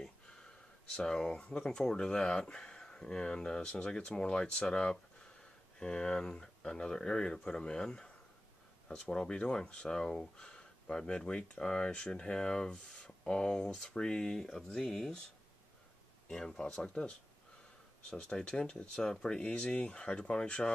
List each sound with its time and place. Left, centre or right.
0.0 s speech: centre
5.4 s a sound: centre
6.4 s speech: centre
16.3 s speech: centre
18.1 s speech: left